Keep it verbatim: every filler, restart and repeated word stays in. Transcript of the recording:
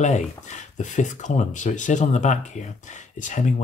Clay, the fifth column. So it says on the back here, it's Hemingway.